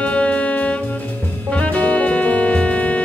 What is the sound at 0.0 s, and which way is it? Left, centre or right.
Music, left.